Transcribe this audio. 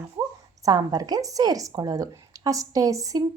ನಾವು ಸಾಂಬಾರಿಗೆ ಸೇರಿಸ್ಕೊಳ್ಳೋದು ಅಷ್ಟೇ.